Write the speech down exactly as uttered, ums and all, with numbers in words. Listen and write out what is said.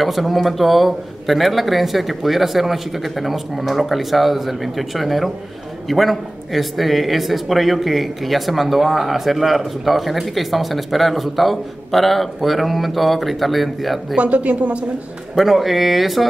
En un momento dado tener la creencia de que pudiera ser una chica que tenemos como no localizada desde el veintiocho de enero. Y bueno, este, es, es por ello que, que ya se mandó a hacer la resultado genética y estamos en espera del resultado para poder en un momento dado acreditar la identidad de... ¿Cuánto tiempo más o menos? Bueno, eh, eso.